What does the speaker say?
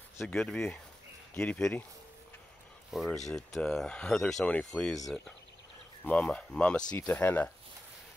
Is it good to be Giddy Pitty? Or is it, are there so many fleas that Mamacita Henna